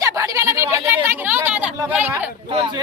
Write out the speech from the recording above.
त्या भडव्याला मी पिंजऱ्यात टाकीन. हो दादा, या इकडं.